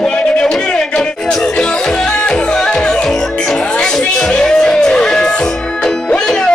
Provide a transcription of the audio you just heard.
Bwanyumye, wulira engalo.